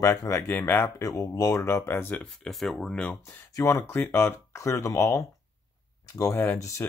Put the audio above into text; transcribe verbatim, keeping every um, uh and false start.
Back into that game app, it will load it up as if, if it were new. If you want to clear, uh, clear them all, go ahead and just hit